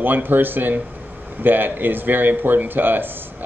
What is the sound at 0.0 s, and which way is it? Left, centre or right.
A man's voice, right.